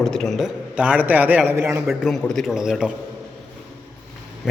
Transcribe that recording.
കൊടുത്തിട്ടുണ്ട്. താഴത്തെ അതേ അളവിലാണ് ബെഡ്റൂം കൊടുത്തിട്ടുള്ളത് കേട്ടോ.